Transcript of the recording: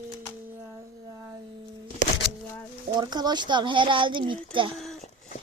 Arkadaşlar, herhalde bitti.